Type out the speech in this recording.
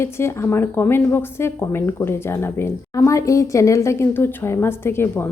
আমার কমেন্ট বক্সে কমেন্ট করে জানাবেন। আমার এই চ্যানেলটা কিন্তু 6 মাস থেকে বন্ধ।